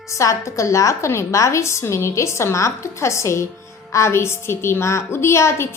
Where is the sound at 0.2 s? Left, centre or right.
Left.